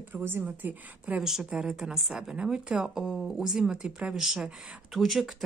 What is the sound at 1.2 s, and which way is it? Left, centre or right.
Speech, centre.